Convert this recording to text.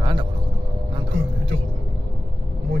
なんだこの車。なんだろうね。見たことない。